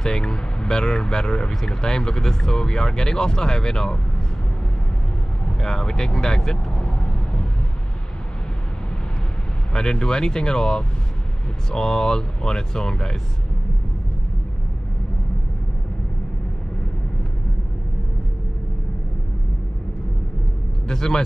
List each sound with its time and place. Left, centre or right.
0.0 s speech: centre
5.6 s vehicle: centre
9.7 s speech: centre
20.9 s speech: centre